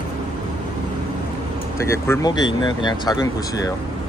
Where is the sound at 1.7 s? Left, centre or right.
Centre.